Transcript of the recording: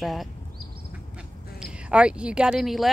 That. All right, you got any left?